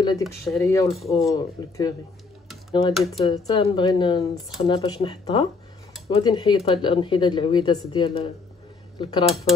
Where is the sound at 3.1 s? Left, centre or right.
Centre.